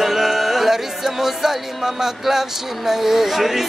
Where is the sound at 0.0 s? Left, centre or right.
Centre.